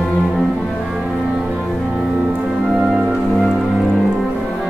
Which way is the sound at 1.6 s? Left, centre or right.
Centre.